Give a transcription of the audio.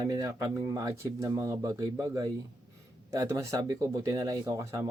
Na kaming ma-achieve ng mga bagay-bagay. At masasabi ko, buti na lang ikaw kasama.